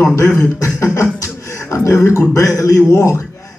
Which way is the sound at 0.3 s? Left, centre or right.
Left.